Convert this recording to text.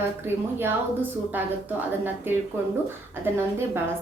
Cream ಯಾವುದು suit ಆಗುತ್ತೋ ಅದನ್ನು ತಿಳ್ಕೊಂಡು ಅದನ್ನೊಂದೇ.